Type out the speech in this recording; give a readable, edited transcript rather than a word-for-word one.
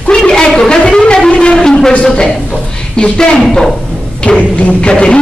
Quindi ecco, Caterina vive in questo tempo. Il tempo di Caterina.